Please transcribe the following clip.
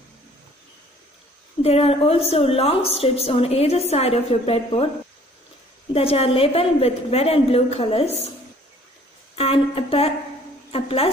There are also long strips on either side of your breadboard that are labeled with red and blue colors, and a plus.